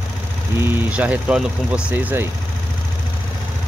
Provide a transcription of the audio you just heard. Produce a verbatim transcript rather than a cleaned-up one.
E já retorno com vocês aí.